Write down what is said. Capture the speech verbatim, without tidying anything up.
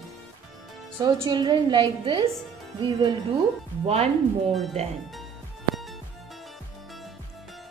So children, like this we will do one more than.